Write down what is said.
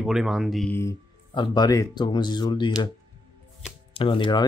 Le mandi al baretto, come si suol dire. Le mandi veramente.